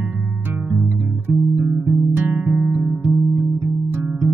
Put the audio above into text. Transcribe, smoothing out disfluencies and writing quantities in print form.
(no speech)